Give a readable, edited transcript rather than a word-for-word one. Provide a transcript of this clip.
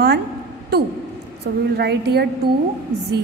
1 2. So we will write here 2 0.